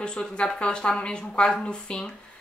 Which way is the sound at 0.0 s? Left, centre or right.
Centre.